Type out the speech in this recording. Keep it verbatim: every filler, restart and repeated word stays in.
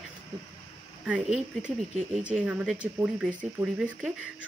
এই পৃথিবীকে, এই যে আমাদের যে পরিবেশ, সেই পরিবেশকে।